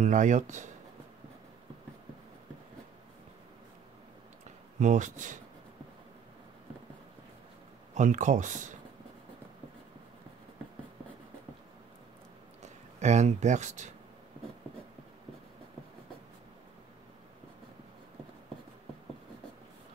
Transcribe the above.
Riot, most uncouth and vexed.